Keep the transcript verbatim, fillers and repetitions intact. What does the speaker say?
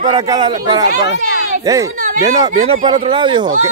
Para cada, para, para. Ey, viendo, viendo para otro lado, hijo.